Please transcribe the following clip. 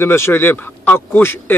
Söyleyeyim, Akkuş.